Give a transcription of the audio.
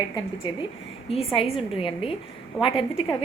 కనిపించేది. ఈ సైజు ఉంటుందండి. వాటంతటికి అవే.